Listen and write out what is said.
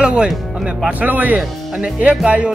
હોય અમે પાછળ હોઈએ અને એ ગાયો.